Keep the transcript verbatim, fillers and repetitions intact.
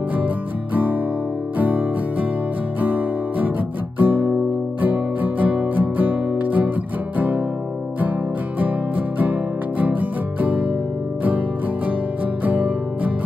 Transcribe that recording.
(no speech)